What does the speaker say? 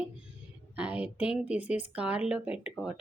I think this is car లో పెట్టుకోవటం.